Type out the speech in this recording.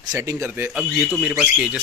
Setting करते हैं। अब ये तो मेरे पास केजेस।